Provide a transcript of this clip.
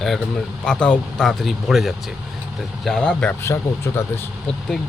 পাতাও তাড়াতাড়ি ভরে যাচ্ছে। তা যারা ব্যবসা করছো তাদের প্রত্যেক।